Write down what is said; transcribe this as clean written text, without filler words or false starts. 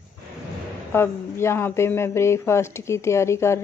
अब यहाँ पे मैं ब्रेकफास्ट की तैयारी कर।